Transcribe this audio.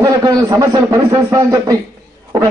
ప్రజలకు సమస్యలు పరిష్కరిస్తామని చెప్పి ఒక.